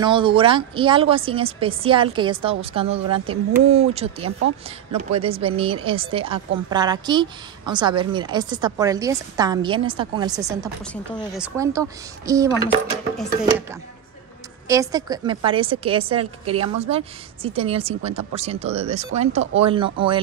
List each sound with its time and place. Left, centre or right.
0.0 s a woman's voice: centre
14.7 s speech: centre